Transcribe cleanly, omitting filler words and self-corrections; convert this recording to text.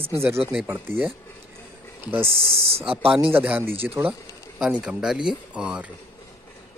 इसमें ज़रूरत नहीं पड़ती है। बस आप पानी का ध्यान दीजिए, थोड़ा पानी कम डालिए और।